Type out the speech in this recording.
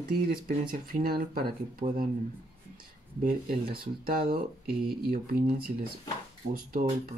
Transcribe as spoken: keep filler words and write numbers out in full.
Espérense al final para que puedan ver el resultado y, y opinen si les gustó el proceso.